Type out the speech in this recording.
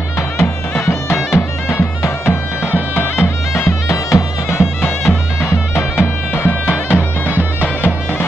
(no speech)